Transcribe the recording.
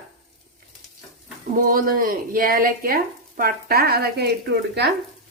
3 ഏലക്ക, പട്ട അതൊക്കെ ഇട്ട് കൊടുക്കാം.